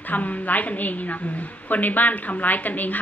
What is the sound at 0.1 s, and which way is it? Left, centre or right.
A woman's voice, left.